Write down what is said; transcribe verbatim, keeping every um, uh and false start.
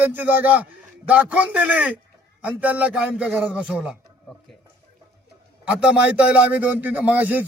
त्यांची जागा दाखवून दिली आणि त्यांना कायमच्या घरात बसवला. ओके. आता माहित आहे, आम्ही दोन तीन मगाशी.